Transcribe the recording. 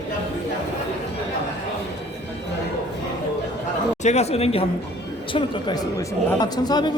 제가 쓰는 게 한 1,000원 가까이 쓰고 있습니다. 한 1,400원.